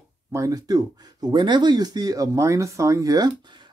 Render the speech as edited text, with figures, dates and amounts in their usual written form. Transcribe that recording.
minus 2. So whenever you see a minus sign here,